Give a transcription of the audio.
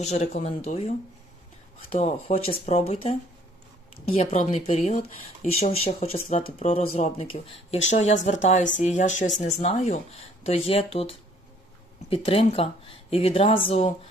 Дуже рекомендую. Хто хоче, спробуйте. Є пробний період. І що ще хочу сказати про розробників. Якщо я звертаюся і я щось не знаю, то є тут підтримка і відразу.